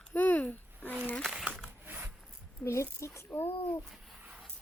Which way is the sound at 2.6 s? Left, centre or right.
Left.